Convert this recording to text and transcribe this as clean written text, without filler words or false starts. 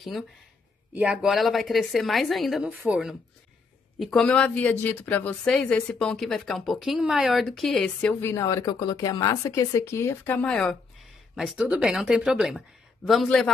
E agora ela vai crescer mais ainda no forno. E como eu havia dito pra vocês, esse pão aqui vai ficar um pouquinho maior do que esse. Eu vi na hora que eu coloquei a massa que esse aqui ia ficar maior. Mas tudo bem, não tem problema. Vamos levar